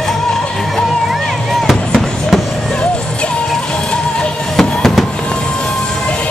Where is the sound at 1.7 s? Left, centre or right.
Centre.